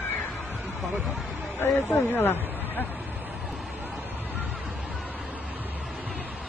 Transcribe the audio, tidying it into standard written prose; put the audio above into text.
哎呀，这样了。